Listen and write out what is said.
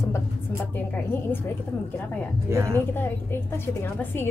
Sempat yang kayak ini sebenarnya kita mau bikin apa ya? Ini kita syuting apa sih?